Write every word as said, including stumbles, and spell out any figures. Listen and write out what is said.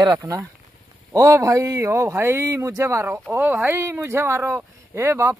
रखना। ओ भाई, ओ भाई मुझे मारो, ओ भाई मुझे मारो, ए बाप।